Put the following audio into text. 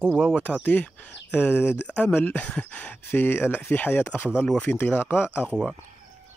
قوة وتعطيه أمل في حياة أفضل وفي انطلاقة أقوى.